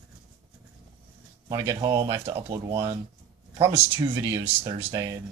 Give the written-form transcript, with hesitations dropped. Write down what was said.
When I get home, I have to upload one. Promised 2 videos Thursday, and